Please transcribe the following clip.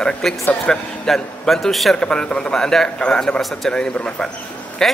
Klik subscribe dan bantu share kepada teman-teman Anda kalau Anda merasa channel ini bermanfaat. Oke?